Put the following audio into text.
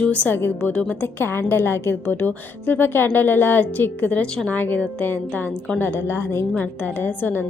Juice ಆಗಿರ್ಬೋದು ಮತ್ತು candle ಆಗಿರ್ಬೋದು, ಸ್ವಲ್ಪ ಕ್ಯಾಂಡಲೆಲ್ಲ ಹಚ್ಚಿಕ್ಕಿದ್ರೆ ಚೆನ್ನಾಗಿರುತ್ತೆ ಅಂತ ಅಂದ್ಕೊಂಡು ಅದೆಲ್ಲ ಅರೇಂಜ್ ಮಾಡ್ತಾರೆ. ಸೊ ನನ್ನ.